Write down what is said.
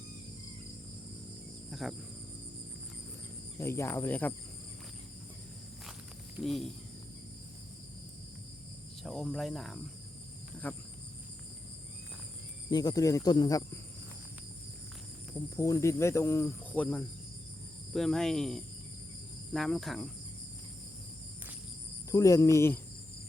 นะครับ ยาวๆไปเลยครับ นี่ ชะอมไร้หนาม นะครับ นี่ก็ทุเรียนอีกต้นหนึงครับ ผมพูนดินไว้ตรงโคนมัน เพื่อไม่ให้ น้ำมันขัง ทุเรียนมี